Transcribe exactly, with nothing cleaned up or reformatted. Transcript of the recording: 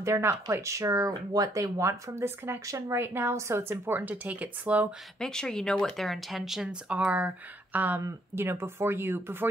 They're not quite sure what they want from this connection right now, so it's important to take it slow. Make sure you know what their intentions are, um, you know, before you before